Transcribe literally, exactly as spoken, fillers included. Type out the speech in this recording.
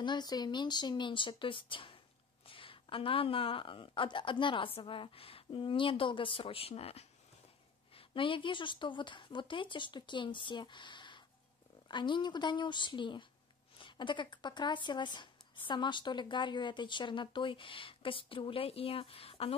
Становится ее меньше и меньше. То есть она на, одноразовая, не долгосрочная. Но я вижу, что вот, вот эти штукенции, они никуда не ушли. Это как покрасилась сама, что ли, гарью этой чернотой кастрюля, и оно